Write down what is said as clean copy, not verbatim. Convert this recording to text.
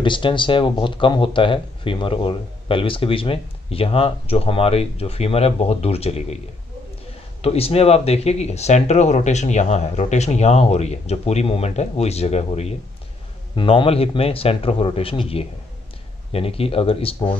Distance है वो बहुत कम होता है फीमर और पेल्विस के बीच में। यहाँ जो हमारी जो फीमर है बहुत दूर चली गई है। तो इसमें अब आप देखिए कि centre of rotation यहाँ है, रोटेशन यहाँ हो रही है, जो पूरी मूवमेंट है वो इस जगह हो रही है। नॉर्मल हिप में centre of rotation ये है, यानी कि अगर इस बोन